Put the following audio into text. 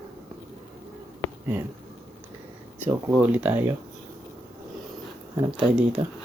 Ayan. So, kuha ulit tayo. Hanap tayo dito.